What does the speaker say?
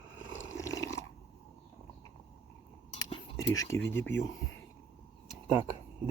Трішки відіб'ю. Так.